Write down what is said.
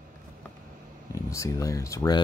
You can see there it's red.